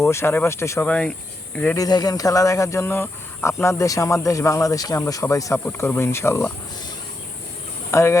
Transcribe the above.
5:30টায় সবাই রেডি থাকেন খেলা দেখার জন্য। আপনার দেশ আমার দেশ বাংলাদেশকে আমরা সবাই সাপোর্ট করবো ইনশাল্লাহ। আর।